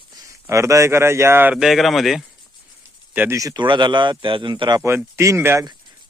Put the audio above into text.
अर्धा एकर आहे. या अर्ध्या एकरामध्ये त्या दिवशी तोडा झाला, त्यानंतर आपण 3 बॅग.